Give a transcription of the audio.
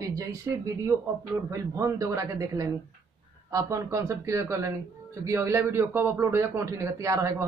जैसे video upload भइल भन ओकरा के देख लेनी, अपन कॉन्सेप्ट क्लियर कर लेनी, क्योंकि अगला वीडियो कब अपलोड हो जाए कोनो ठीक नहीं, तैयार रहे के।